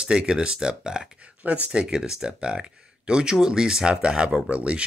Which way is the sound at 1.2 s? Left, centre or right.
Right.